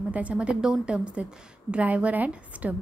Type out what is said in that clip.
मग त्याच्यामध्ये दोन टर्म्स आहेत, driver and stub.